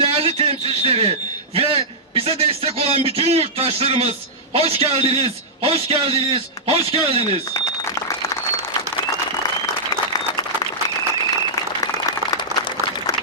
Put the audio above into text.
Değerli temsilcileri ve bize destek olan bütün yurttaşlarımız, hoş geldiniz, hoş geldiniz, hoş geldiniz.